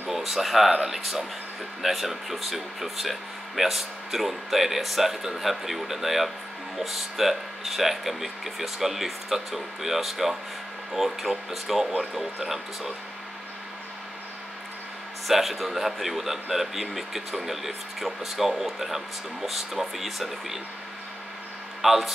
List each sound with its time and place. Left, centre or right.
0.1 s a man's voice: centre
15.2 s a man's voice: centre
21.8 s a man's voice: centre